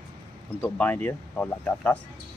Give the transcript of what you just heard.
Untuk bind dia, tolak ke atas.